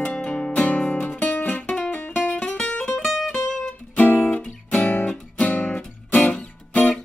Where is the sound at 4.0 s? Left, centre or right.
Left.